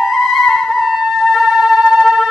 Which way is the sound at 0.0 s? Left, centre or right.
Centre.